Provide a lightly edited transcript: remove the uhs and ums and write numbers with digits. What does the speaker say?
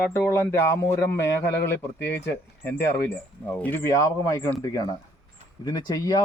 കാട്ടുകുളം രാമപുരം മേഖലകളിൽ പ്രത്യേകിച്ച് എൻ്റെ അറിവിൽ ഇത് വ്യാപകമായിക്കൊണ്ടിരിക്കുകയാണ്. ഇതിന് ചെയ്യാ.